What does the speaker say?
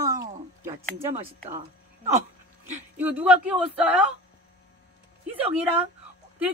야, 진짜 맛있다. 이거 누가 키웠어요? 희성이랑.